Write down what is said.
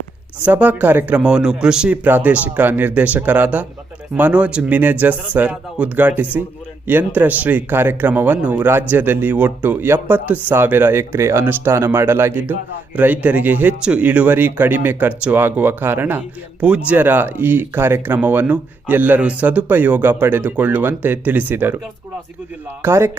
ಸಭಾ ಕಾರ್ಯಕ್ರಮವನ್ನು ಕೃಷಿ ಪ್ರಾದೇಶಿಕ ನಿರ್ದೇಶಕರಾದ ಮನೋಜ್ ಮಿನೇಜಸ್ ಸರ್ ಉದ್ಘಾಟಿಸಿ, ಯಂತ್ರಶ್ರೀ ಕಾರ್ಯಕ್ರಮವನ್ನು ರಾಜ್ಯದಲ್ಲಿ ಒಟ್ಟು 70,000 ಎಕರೆ ಅನುಷ್ಠಾನ ಮಾಡಲಾಗಿದ್ದು, ರೈತರಿಗೆ ಹೆಚ್ಚು ಇಳುವರಿ, ಕಡಿಮೆ ಖರ್ಚು ಆಗುವ ಕಾರಣ ಪೂಜ್ಯರ ಈ ಕಾರ್ಯಕ್ರಮವನ್ನು ಎಲ್ಲರೂ ಸದುಪಯೋಗ ಪಡೆದುಕೊಳ್ಳುವಂತೆ ತಿಳಿಸಿದರು. ಕೂಡ ಸಿಗುವುದಿಲ್ಲ. ಕಾರ್ಯಕ್ರಮ.